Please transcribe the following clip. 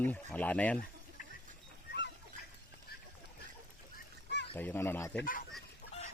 Wala na yan. Ito yung ano natin.